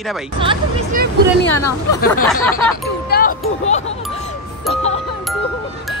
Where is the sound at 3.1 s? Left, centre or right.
Left.